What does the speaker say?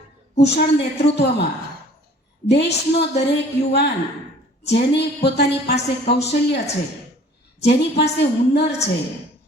કુશળ નેતૃત્વમાં દેશનો દરેક યુવાન, જેની પોતાની પાસે કૌશલ્ય છે, જેની પાસે હુનર છે.